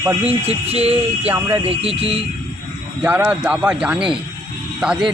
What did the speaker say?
পারভিন থিপসেকে আমরা দেখেছি, যারা দাবা জানে তাদের।